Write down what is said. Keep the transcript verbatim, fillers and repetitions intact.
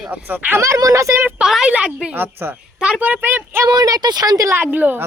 আচ্ছা। আমার মনে হচ্ছে আমার পাড়াই লাগবে। আচ্ছা। তারপরে পেলে এমন একটা শান্তি লাগলো।